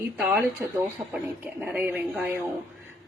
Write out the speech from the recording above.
தாளிச்ச தோசை பண்ணியிருக்கேன். நிறைய வெங்காயம்,